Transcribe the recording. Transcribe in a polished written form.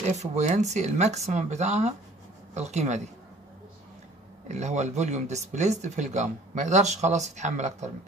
F buoyancy ال maximum بتاعها القيمة دي اللي هو ال volume displaced في الجاما، ما يقدرش خلاص يتحمل أكتر من كده.